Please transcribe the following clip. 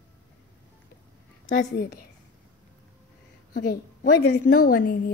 Let's do this. Okay, why there is no one in here?